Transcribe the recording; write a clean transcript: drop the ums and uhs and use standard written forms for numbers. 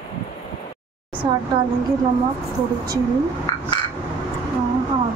साथ डालेंगे नमक, थोड़ी चीनी। हाँ।